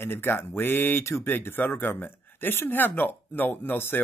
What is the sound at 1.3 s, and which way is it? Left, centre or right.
Speech, left.